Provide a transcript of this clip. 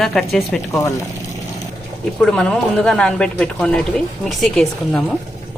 Cut చేసి పెట్టుకోవాలి. ఇప్పుడు మనము ముందుగా నానబెట్టి పెట్టుకునేటివి మిక్సీకి వేసుకుందాము.